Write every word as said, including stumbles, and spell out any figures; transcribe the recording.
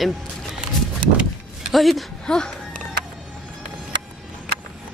Ay, ha?